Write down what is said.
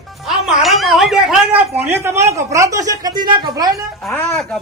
આ મારા માહો બેઠા ને આ ભણ્યો તમારો ગભરાતો છે, કદી ના ગભરાય ને. હા.